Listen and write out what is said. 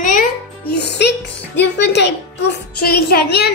ഈ 6 different type of trees.